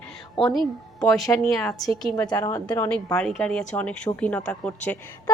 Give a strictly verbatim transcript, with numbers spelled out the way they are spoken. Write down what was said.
অনেক পয়সা নিয়ে আছে কিংবা যারা অনেক বাড়ি গাড়ি আছে, অনেক শৌখিনতা করছে।